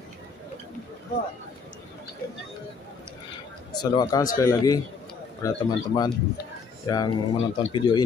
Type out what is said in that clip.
Saya doakan sekali lagi pada teman-teman yang menonton video ini.